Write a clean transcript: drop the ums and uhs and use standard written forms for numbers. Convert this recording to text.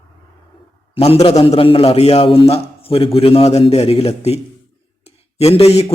മന്ത്രതന്ത്രങ്ങൾ അറിയാവുന്ന ഒരു ഗുരുനാഥന്റെ അരികിലെത്തി എന്റെ ഈ